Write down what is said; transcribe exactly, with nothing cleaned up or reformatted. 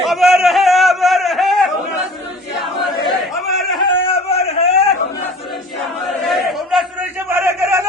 अमर है, अमर है, अमर है, अमर है. सोमनाथ सूर्यवंशी मारेकऱ्याला.